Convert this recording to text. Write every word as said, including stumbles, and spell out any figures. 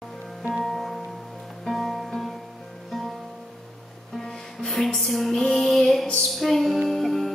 Friends to me, it's spring.